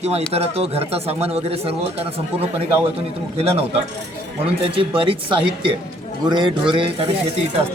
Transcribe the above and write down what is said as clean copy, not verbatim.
किंवा इतरत्व घरचा सामान वगैरे सर्व, कारण संपूर्णपणे गाव इथून उठलेला नव्हता, म्हणून त्यांची बरीच साहित्य, गुरे ढोरे, कारण शेती इथं.